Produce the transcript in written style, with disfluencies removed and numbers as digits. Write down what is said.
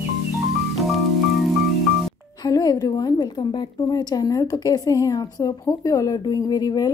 Hello everyone, welcome back to my channel. तो कैसे हैं आप सब? Hope you all are doing very well.